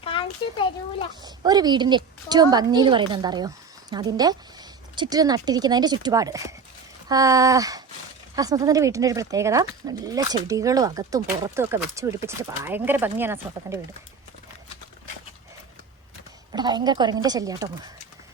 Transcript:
കാണിച്ചു തരൂല. ഒരു വീടിന്റെ ഏറ്റവും ഭംഗി എന്ന് പറയുന്നത് എന്താ അറിയോ? അതിന്റെ ചുറ്റിലും നട്ടിരിക്കുന്ന അതിന്റെ ചുറ്റുപാട്. അസ്മത്തിന്റെ വീട്ടിന്റെ ഒരു പ്രത്യേകത, നല്ല ചെടികളും അകത്തും പുറത്തും ഒക്കെ വെച്ച് പിടിപ്പിച്ചിട്ട് ഭയങ്കര ഭംഗിയാണ് അസ്മത്തിന്റെ വീട്. ഇവിടെ ഭയങ്കര കുരങ്ങിന്റെ ശല്യം കേട്ടോ.